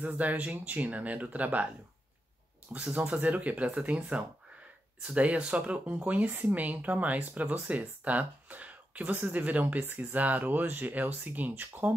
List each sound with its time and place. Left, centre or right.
0.0 s speech: right
2.7 s speech: right